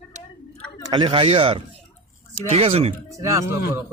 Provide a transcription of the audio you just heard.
খালি খাই আর। ঠিক আছে নি?